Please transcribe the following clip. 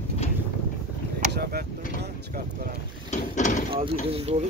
Inshaalloh beribdimi, chiqarib beraman. Hozir shuni.